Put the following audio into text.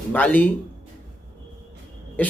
বালি।